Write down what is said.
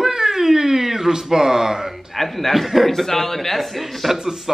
Please respond. I think that's a pretty solid message. That's a